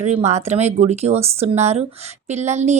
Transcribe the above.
మాత్రమే గుడికి వస్తున్నారు. పిల్లల్ని.